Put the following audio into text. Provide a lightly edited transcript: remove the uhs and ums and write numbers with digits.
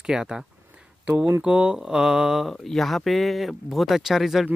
किया था, तो उनको यहाँ पे बहुत अच्छा रिजल्ट।